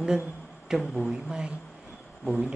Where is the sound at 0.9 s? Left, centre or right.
Centre.